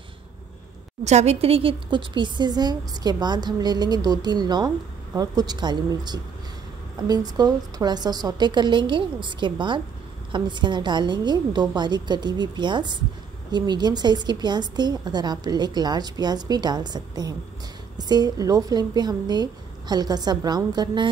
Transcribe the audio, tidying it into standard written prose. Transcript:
जावित्री के कुछ पीसेस हैं। उसके बाद हम ले लेंगे 2-3 लौंग और कुछ काली मिर्ची। अब इसको थोड़ा सा सौते कर लेंगे। उसके बाद हम इसके अंदर डालेंगे 2 बारीक कटी हुई प्याज। ये मीडियम साइज़ की प्याज थी, अगर आप एक लार्ज प्याज भी डाल सकते हैं। इसे लो फ्लेम पे हमने हल्का सा ब्राउन करना है।